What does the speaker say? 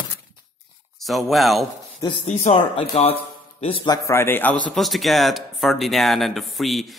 So well, these are I got this Black Friday. I was supposed to get Ferdinand and the free